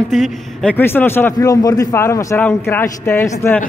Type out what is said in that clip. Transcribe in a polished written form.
E questo non sarà più l'onboard di Faro, ma sarà un crash test.